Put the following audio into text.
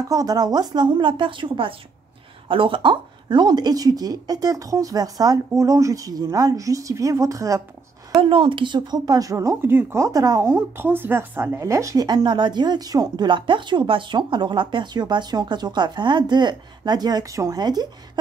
Corde راه واصلهم la perturbation. Alors 1, l'onde étudiée est-elle transversale ou longitudinale? Justifiez votre réponse. L'onde qui se propage le long d'une corde راه onde transversale. علاش؟ لأن la direction de la perturbation, alors la perturbation كتوقع في هاد la direction هادي.